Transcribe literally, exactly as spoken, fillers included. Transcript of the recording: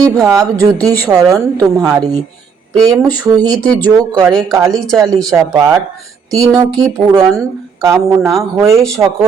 ভাব জ্যোতি শরণ তোমারি। প্রেম সহিত যো করে কালী চালিসা পাঠ, তিনকি পূরণ কামনা হয়ে সকল।